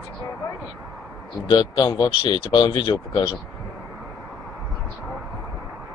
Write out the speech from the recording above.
Типа аварии? Да там вообще, я тебе потом видео покажу.